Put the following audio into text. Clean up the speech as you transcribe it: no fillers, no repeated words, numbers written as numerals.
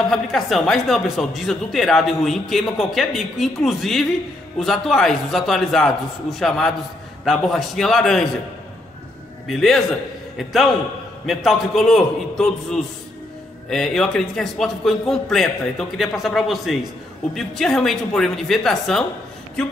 Fabricação. Mas não, pessoal, diesel adulterado e ruim queima qualquer bico, inclusive os atuais, os atualizados, os chamados da borrachinha laranja. Beleza? Então, metal tricolor e todos os... Eu acredito que a resposta ficou incompleta, então eu queria passar para vocês. O bico tinha realmente um problema de vedação, que o